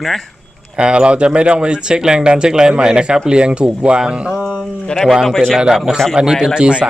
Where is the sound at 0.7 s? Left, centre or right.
Right.